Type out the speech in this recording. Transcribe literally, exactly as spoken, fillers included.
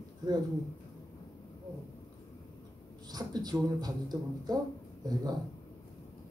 그래가지고 어, 학비 지원을 받을 때 보니까 애가.